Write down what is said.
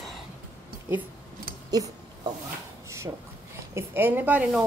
If, oh, sure. If anybody know.